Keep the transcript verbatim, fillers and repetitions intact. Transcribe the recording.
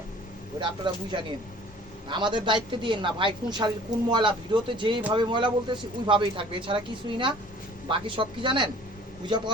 ওইটা আপনারা বুঝা নিন, আমাদের দায়িত্ব দিয়ে না ভাই কোন শাড়ির কোন ময়লা, ভিডিওতে যেইভাবে ময়লা বলতেছি ওইভাবেই থাকবে, এছাড়া কিছুই না। বাকি সব কি জানেন খুঁজে পাওয়া।